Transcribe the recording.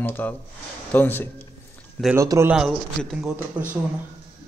Notado. Entonces, del otro lado, yo tengo otra persona.